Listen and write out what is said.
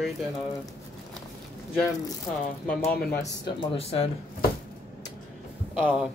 And Jen, my mom and my stepmother said,